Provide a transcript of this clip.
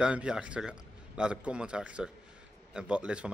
Duimpje achter, laat een comment achter en lid van